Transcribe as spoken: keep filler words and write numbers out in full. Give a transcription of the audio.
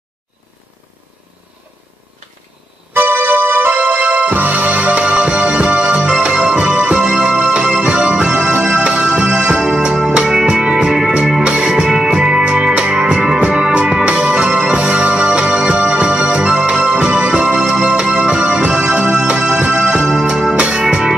(no speech)